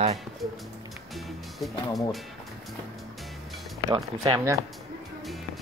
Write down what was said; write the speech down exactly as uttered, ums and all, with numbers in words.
Đây, ích em một. Các bạn cùng xem nhé.